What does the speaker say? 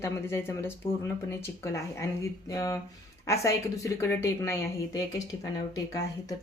शेतामध्ये जायचं म्हणजे पूर्णपणे चिखल आहे आणि असं आहे की दुसरीकडे टेक नाही आहे, तर एकाच ठिकाणावर टेक आहे. तर.